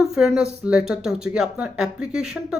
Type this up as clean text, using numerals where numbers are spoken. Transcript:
Fairness লেটারটা হচ্ছে কি আপনার অ্যাপ্লিকেশনটা।